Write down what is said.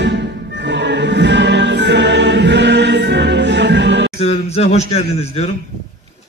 Festivalimize hoş geldiniz diyorum.